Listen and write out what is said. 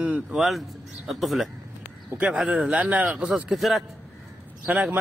والد الطفلة وكيف حدثت، لأن قصص كثرت هناك.